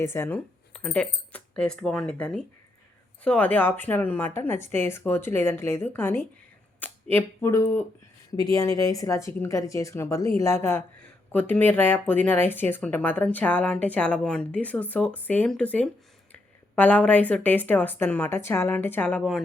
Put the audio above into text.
వేసాను, అంటే taste బాగుండిద్దని. So అది ఆప్షనల్ అనమాట, నచ్చితే వేసుకోవచ్చు, లేదంటే లేదు. కానీ ఎప్పుడు బిర్యానీ రైస్ ఇలా చికెన్ కర్రీ చేసుకునే బదులు ఇలాగా కొత్తిమీర పుదీనా రైస్ చేసుకుంటే మాత్రం చాలా అంటే చాలా బాగుంటుంది. So same to same pulao rice టేస్టే వస్తుంది అనమాట. చాలా అంటే చాలా బాగుంటుంది.